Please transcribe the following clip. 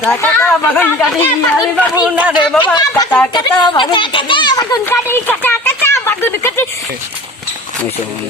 কাঁচা বাগান কাটি আরে বাবু না রে বাবা, কাঁচা কাঁচা বাগান কাটি। বাগুন কাটি, কাঁচা কাঁচা বাগুন কাটি।